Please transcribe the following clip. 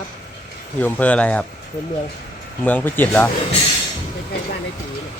อยู่อำเภออะไรครับ เมือง เมืองพิจิตรเหรอ ใกล้ๆบ้านไอ้ตีเนี่ย